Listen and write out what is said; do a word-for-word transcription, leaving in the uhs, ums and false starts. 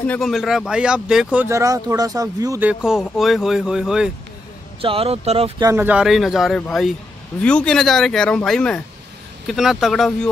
देखने को मिल रहा है भाई। आप देखो जरा थोड़ा सा व्यू देखो, ओए होए होए होए, चारों तरफ क्या नज़ारे ही नज़ारे भाई, व्यू के नज़ारे कह रहा हूँ भाई मैं, कितना तगड़ा व्यू।